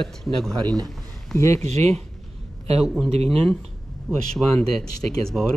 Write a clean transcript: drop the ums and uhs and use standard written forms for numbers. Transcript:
Neguherîne. Yek jê ew hûn dibînin we şibande tiştekî ez bawer.